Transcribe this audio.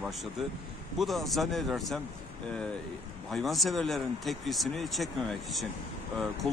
Başladı. Bu da zannedersem hayvanseverlerin tepkisini çekmemek için.